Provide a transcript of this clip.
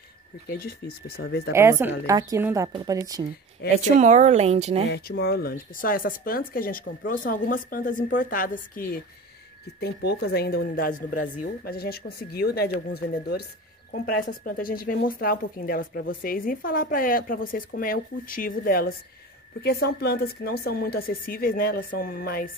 Porque é difícil, pessoal. Às vezes dá pra Essa mostrar ali. Aqui não dá pelo palitinho. É Tomorrowland, né? É, Tomorrowland. Pessoal, essas plantas que a gente comprou são algumas plantas importadas que tem poucas ainda unidades no Brasil, mas a gente conseguiu, né, de alguns vendedores, comprar essas plantas. A gente vem mostrar um pouquinho delas pra vocês e falar pra vocês como é o cultivo delas. Porque são plantas que não são muito acessíveis, né? Elas são mais